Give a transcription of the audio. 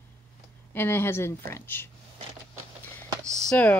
And it has it in French. So,